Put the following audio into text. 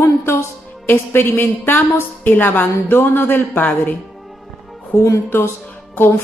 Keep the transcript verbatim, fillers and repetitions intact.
Juntos experimentamos el abandono del Padre. Juntos